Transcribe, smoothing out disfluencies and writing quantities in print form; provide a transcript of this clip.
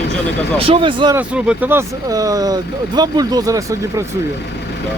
Нічого не казав. Що ви зараз робите? У вас два бульдозера сьогодні працює. Да.